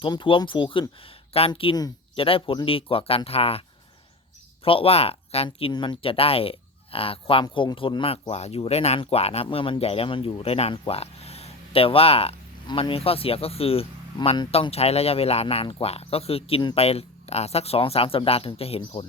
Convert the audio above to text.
ท้วมๆฟูขึ้น การกินจะได้ผลดีกว่าการทา เพราะว่าการกินมันจะได้ ความคงทนมากกว่า อยู่ได้นานกว่านะครับ เมื่อมันใหญ่แล้วมันอยู่ได้นานกว่า แต่ว่ามันมีข้อเสียก็คือมันต้องใช้ระยะเวลานานกว่า ก็คือกินไปสัก2-3 สัปดาห์ถึงจะเห็นผล